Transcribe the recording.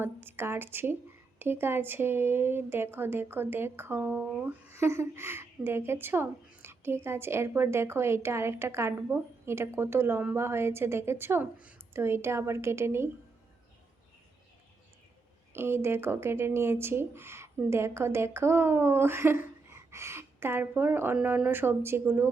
কাটছি। ঠিক আছে, দেখো দেখো দেখো, দেখেছো? ঠিক আছে, এরপর দেখো এটা আরেকটা কাটবো, এটা কত লম্বা হয়েছে দেখেছো? তো এটা আবার কেটে নিই। এই দেখো কেটে নিয়েছি, দেখো দেখো। তারপর অন্য অন্য সবজিগুলো।